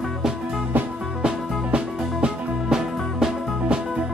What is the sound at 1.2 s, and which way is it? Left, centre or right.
Music, centre.